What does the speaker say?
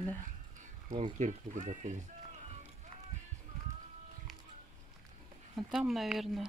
Да. Вон кирпу куда. А там, наверное,